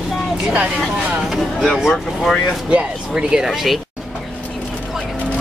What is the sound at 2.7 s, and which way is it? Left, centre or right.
Speech, right.